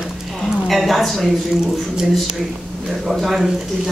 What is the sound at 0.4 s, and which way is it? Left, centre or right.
Speech, centre.